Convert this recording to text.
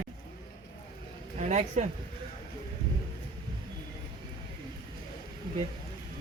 And action. Okay.